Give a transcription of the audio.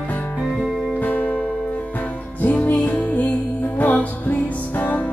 Jimmy, won't you please come?